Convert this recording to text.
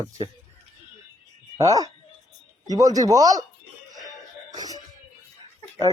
হচ্ছে। হ্যাঁ, কি বলছিস বল।